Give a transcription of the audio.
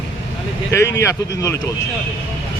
এই নিয়ে এতদিন ধরে চলছে।